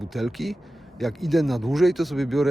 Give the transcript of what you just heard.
Butelki. Jak idę na dłużej, to sobie biorę.